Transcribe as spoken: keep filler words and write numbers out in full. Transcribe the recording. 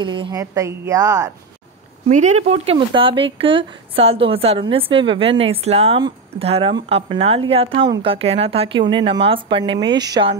लिए हैं तैयार। मीडिया रिपोर्ट के मुताबिक साल दो हज़ार उन्नीस में विवियन ने इस्लाम धर्म अपना लिया था। उनका कहना था कि उन्हें नमाज पढ़ने में शांति।